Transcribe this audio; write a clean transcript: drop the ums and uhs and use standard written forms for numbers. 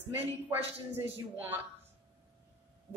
Many questions as you want.